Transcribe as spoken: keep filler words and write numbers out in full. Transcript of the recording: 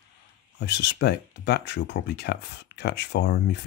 I suspect the battery will probably catch, catch fire in my